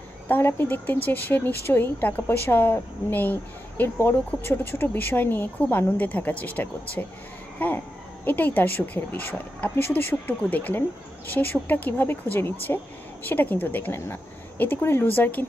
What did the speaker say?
তাহলে আপনি দেখতেন যে সে নিশ্চয়ই টাকা পয়সা নেই, এরপরও খুব ছোট ছোট বিষয় নিয়ে খুব আনন্দে থাকার চেষ্টা করছে। হ্যাঁ, এটাই তার সুখের বিষয়। আপনি শুধু সুখটুকু দেখলেন, সে সুখটা কিভাবে খুঁজে নিচ্ছে সেটা কিন্তু দেখলেন না। এতে করে লুজার কিন্তু।